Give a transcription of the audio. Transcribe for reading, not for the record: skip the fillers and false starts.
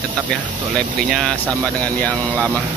Tetap ya, untuk liverynya sama dengan yang lama.